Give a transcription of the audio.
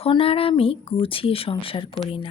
এখন আর আমি গুছিয়ে সংসার করি না।